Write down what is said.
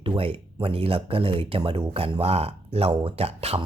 ด้วย วันนี้เราก็เลยจะมาดูกันว่าเราจะทำ